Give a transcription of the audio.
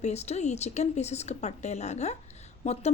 Paste ఈ chicken పీసెస్కి పట్టేలాగా మొత్తం.